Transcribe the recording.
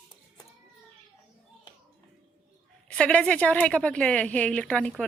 सगळ्याच याच्यावर आहे का फक्त हे इलेक्ट्रॉनिकवर?